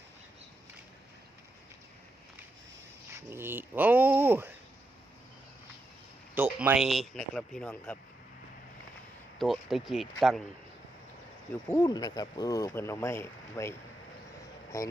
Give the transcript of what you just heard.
นี่ โอ้ โต๊ะใหม่นะครับพี่น้องครับ โต๊ะตะกี้ตั้งอยู่พู้นนะครับ เพิ่นเอาไม้ไว้ให้